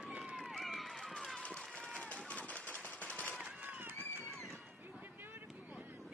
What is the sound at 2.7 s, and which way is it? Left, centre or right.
Machine gun, left.